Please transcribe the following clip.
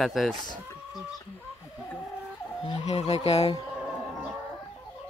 Feathers. And here they go.